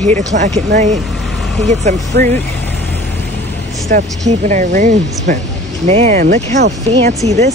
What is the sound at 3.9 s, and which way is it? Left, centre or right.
Speech, right.